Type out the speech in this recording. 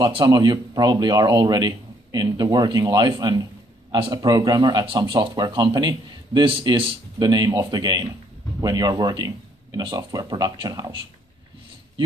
But some of you probably are already in the working life and as a programmer at some software company, this is the name of the game when you are working in a software production house.